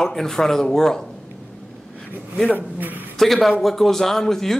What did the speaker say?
Out in front of the world. You know, think about what goes on with you.